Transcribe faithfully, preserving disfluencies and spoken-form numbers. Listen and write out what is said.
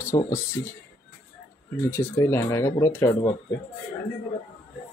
सौ अस्सी। नीचे इसका ही लहंगा आएगा पूरा थ्रेड वर्क पे।